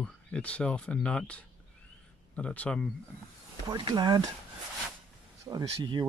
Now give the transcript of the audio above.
itself and not that. So I'm quite glad. So obviously here